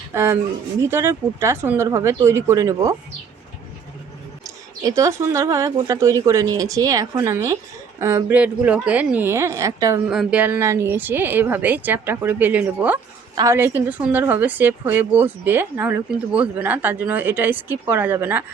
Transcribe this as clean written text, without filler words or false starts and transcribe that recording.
ভিতরের পুরটা সুন্দরভাবে তৈরি করে নেব। এ তো সুন্দরভাবে পুরটা তৈরি করে নিয়েছি। এখন আমি ব্রেডগুলোকে নিয়ে একটা বেলনা নিয়েছি, এভাবেই চ্যাপটা করে বেলে নেব। তাহলে কিন্তু সুন্দরভাবে শেপ হয়ে বসবে, নাহলে কিন্তু বসবে না। তার জন্য এটা স্কিপ করা যাবে না।